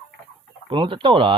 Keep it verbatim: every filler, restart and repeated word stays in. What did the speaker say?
Penuh tak tahu lah.